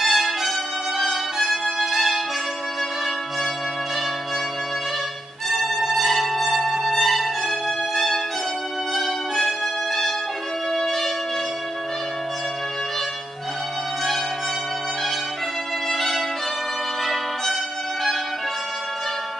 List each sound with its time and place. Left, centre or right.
0.0 s music: centre
5.5 s music: centre
10.7 s shofar: centre
15.9 s music: centre